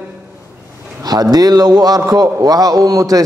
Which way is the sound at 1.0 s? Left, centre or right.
Right.